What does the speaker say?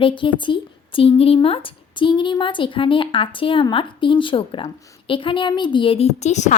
রেখেছি চিংড়ি মাছ। চিংড়ি মাছ এখানে আছে আমার 300 গ্রাম। এখানে আমি দিয়ে দিচ্ছি।